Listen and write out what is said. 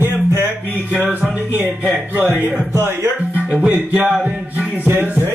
Impact, because I'm the impact player. And with God and Jesus,